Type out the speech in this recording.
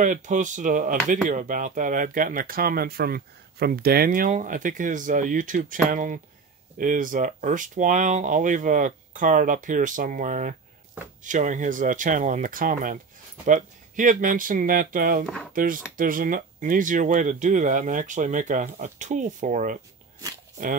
I had posted a video about that. I had gotten a comment from Daniel. I think his YouTube channel is Erstwhile. I'll leave a card up here somewhere showing his channel in the comment. But he had mentioned that there's an easier way to do that and actually make a tool for it.